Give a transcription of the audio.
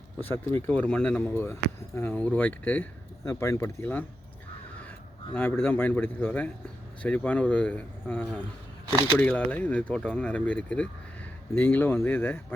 ஒரு சத்துமிக்க ஒரு மண்ணை நம்ம உருவாக்கிட்டு பயன்படுத்திக்கலாம். நான் இப்படி தான் பயன்படுத்திட்டு வரேன். செழிப்பான ஒரு செடி கொடிகளால் இந்த தோட்டம் வந்து நிரம்பி இருக்குது. நீங்களும் வந்து இதை.